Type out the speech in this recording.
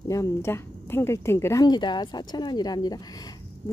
염자 탱글탱글합니다. 4,000원이랍니다.